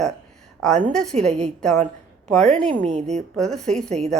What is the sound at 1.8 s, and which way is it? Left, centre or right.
Speech, right.